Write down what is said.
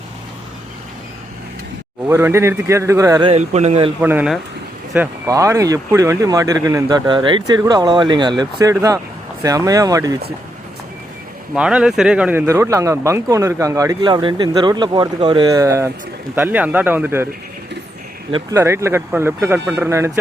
ஒவ்வொரு வண்டியும் நிறுத்தி கேட்டுட்டு இருக்கிறோம், யாராவது ஹெல்ப் பண்ணுங்க ஹெல்ப் பண்ணுங்கன்னு. சார் பாருங்க எப்படி வண்டி மாட்டிருக்குன்னு. இந்த ரைட் சைடு கூட அவ்வளோவா இல்லைங்க, லெஃப்ட் சைடு தான் செம்மையாக மாட்டிக்கிச்சு. மணல் சரியாக கவனிக்க. இந்த ரோட்டில் அங்கே பங்க் ஒன்று இருக்குது, அங்கே அடிக்கல அப்படின்ட்டு இந்த ரோட்டில் போகிறதுக்கு அவர் தள்ளி அந்தாட்டம் வந்துட்டார். லெஃப்ட்டில் ரைட்டில் கட் பண்ண லெஃப்ட்டில் கட் பண்ணுறேன்னு நினச்சி.